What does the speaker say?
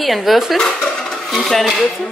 In Würfel, in kleine Würfel.